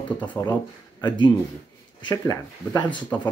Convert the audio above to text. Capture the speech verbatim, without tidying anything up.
طفرات ال de novo. بشكل عام بتحدث الطفرات.